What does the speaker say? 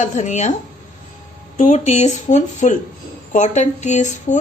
धनिया 2 teaspoon full, quarter teaspoon.